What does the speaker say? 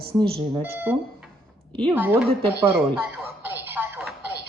Сніжиночку і вводите пароль.